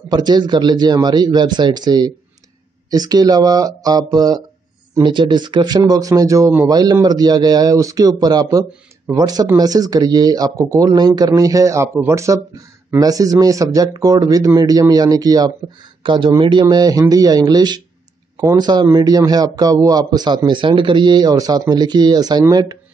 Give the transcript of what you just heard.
Purchase कर लीजिए हमारी वेबसाइट से। इसके अलावा आप नीचे डिस्क्रिप्शन बॉक्स में जो मोबाइल नंबर दिया गया है उसके ऊपर आप व्हाट्सएप मैसेज करिए, आपको कॉल नहीं करनी है। आप व्हाट्सएप मैसेज में subject code with medium, यानी कि आपका जो मीडियम है हिंदी या इंग्लिश, कौन सा मीडियम है आपका, वो आप साथ में सेंड करिए और साथ में लिखिए असाइनमेंट।